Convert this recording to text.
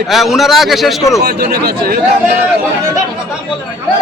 হ্যাঁ, ওনারা আগে শেষ করুক।